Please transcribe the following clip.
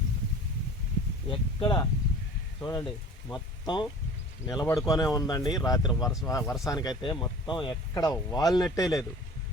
ఎక్కడ చూడండి మొత్తం నిలబడుకొనే ఉందండి. రాత్రి వర్షానికైతే మొత్తం ఎక్కడ వాలినట్టే లేదు.